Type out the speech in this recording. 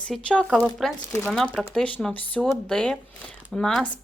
Свічок, але в принципі воно практично всюди в нас.